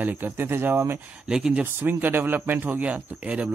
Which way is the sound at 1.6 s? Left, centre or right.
Right.